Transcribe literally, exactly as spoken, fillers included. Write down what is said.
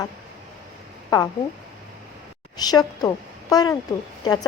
पाहू शकतो, परंतु त्याचा.